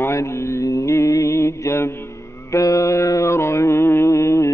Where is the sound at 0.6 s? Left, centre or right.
Left.